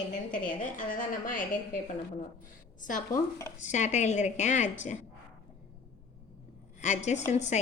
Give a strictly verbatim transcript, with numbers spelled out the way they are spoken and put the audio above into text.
என்னன்னு தெரியாது. அதை தான் நம்ம ஐடென்டிஃபை பண்ண போகிறோம். ஸோ அப்போது ஷார்ட்டாக எழுதியிருக்கேன். அட்ஜ அட்ஜசன்ட்.